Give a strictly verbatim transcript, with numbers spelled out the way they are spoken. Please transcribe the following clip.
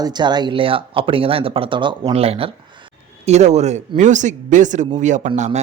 சாதிச்சாரா இல்லையா அப்படிங்கிறதான் இந்த படத்தோட ஒன்லைனர். இதை ஒரு மியூசிக் பேஸ்டு மூவியாக பண்ணாமல்.